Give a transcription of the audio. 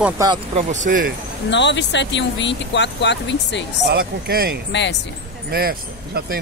Contato para você. 97120 4426. Fala com quem? Messia. Messia. Já tem